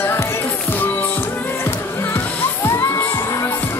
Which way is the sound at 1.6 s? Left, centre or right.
Left.